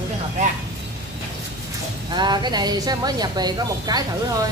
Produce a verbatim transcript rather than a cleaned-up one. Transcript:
Cái hộp ra. À, cái này sẽ mới nhập về có một cái thử thôi.